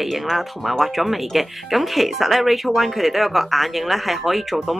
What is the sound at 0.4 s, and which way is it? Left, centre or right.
Speech, centre.